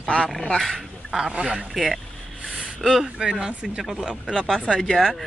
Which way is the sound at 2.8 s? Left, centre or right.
Centre.